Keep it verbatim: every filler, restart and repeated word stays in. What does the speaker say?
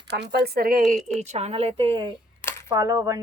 కంపల్సరీగా ఈ ఈ ఛానల్ అయితే ఫాలో అవ్వండి.